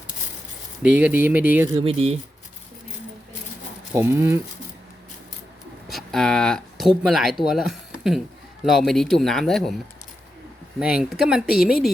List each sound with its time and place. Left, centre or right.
0.8 s speech: centre
1.8 s speech: right
3.9 s speech: centre
5.9 s speech: centre
10.8 s speech: centre